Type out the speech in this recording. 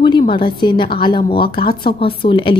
مرة على مواقع التواصل.